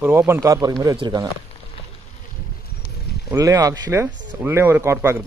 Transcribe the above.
ஒரு open car park மாதிரி வச்சுருக்காங்க. உள்ளேயும் ஆக்சுவலியாக உள்ளேயும் ஒரு கார் பார்க்.